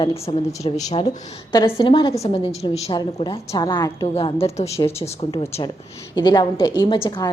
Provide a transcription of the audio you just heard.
సంబంధించిన విషయాలు, తన సినిమాలకు సంబంధించిన విషయాలను కూడా చాలా యాక్టివ్గా అందరితో షేర్ చేసుకుంటూ వచ్చాడు. ఇదిలా ఉంటే ఈ మధ్య